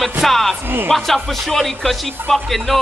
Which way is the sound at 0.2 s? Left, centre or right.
Centre.